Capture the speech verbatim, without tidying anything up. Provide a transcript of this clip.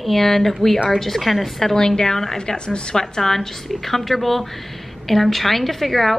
And we are just kind of settling down. I've got some sweats on just to be comfortable, and I'm trying to figure out